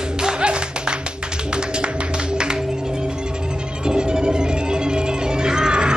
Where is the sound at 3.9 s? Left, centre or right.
Right.